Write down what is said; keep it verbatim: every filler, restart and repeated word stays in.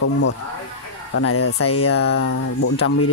không một. Con này là size bốn trăm mi li mét.